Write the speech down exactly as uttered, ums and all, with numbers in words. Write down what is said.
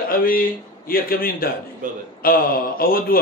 ئەوی یەکەمین دانێ. بەڵێ. ئەوە دووە.